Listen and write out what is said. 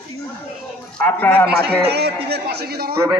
আপনারা মাঠে প্রবেশ।